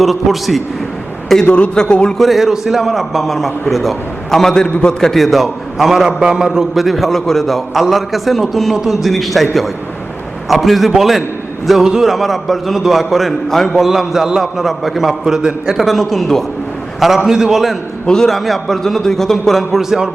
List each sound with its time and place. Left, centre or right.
0.0 s a man's voice: centre
1.5 s a man's voice: left
1.7 s a man's voice: centre
2.1 s a man's voice: centre
17.2 s a man's voice: centre
18.0 s a man's voice: centre
18.3 s a man's voice: centre